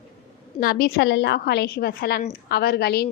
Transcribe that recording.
நபி ஸல்லல்லாஹு அலைஹி வஸல்லம் அவர்களின்.